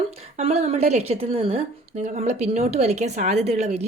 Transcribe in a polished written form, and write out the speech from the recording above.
നമ്മൾ നമ്മുടെ ലക്ഷ്യത്തിൽ നിന്ന് നമ്മളെ പിന്നോട്ട് വലിക്കാൻ സാധ്യതയുള്ള വലിയ.